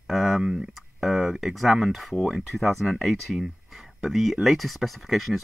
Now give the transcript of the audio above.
examined for in 2018. But the latest specification is